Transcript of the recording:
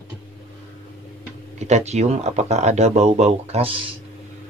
Kita cium apakah ada bau-bau khas.